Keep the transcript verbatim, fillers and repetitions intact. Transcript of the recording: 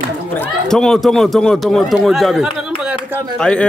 Tongo tongo tongo tongo tongo jabe. Ay.